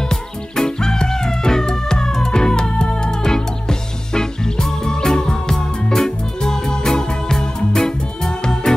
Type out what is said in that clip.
(no speech)